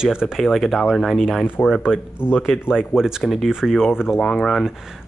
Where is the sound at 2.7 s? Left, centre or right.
Centre.